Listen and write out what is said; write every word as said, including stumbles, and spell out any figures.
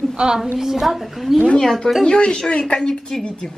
А, всегда так? Нет, у нее еще и конъюнктивитик.